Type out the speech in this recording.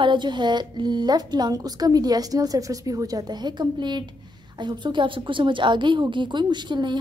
हमारा जो है लेफ्ट लंग उसका मीडियास्टिनल सरफेस भी हो जाता है complete. I hope so कि आप सबको समझ आ गई होगी, कोई मुश्किल नहीं।